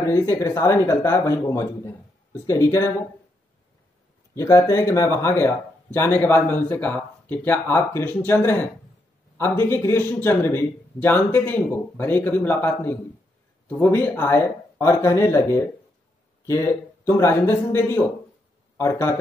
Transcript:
Library से एक रिसाला निकलता है, वहीं वो मौजूद हैं, उसके एडिटर हैं वो। ये कहते हैं कि मैं वहां गया, जाने के बाद मैं उनसे कहा कि क्या आप कृष्णचंद्र हैं? अब देखिए, कृष्णचंद्र भी जानते थे इनको, भले ही कभी मुलाकात नहीं हुई। तो वो भी आए और कहने लगे कि तुम राजेंद्र सिंह बेदी हो, और कहकर।